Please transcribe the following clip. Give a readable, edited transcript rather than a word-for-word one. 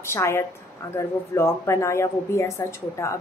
शायद अगर वो व्लॉग बना या वो भी ऐसा छोटा।